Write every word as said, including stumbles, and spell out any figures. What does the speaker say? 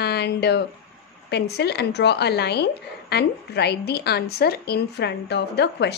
And uh, pencil and draw a line and write the answer in front of the question.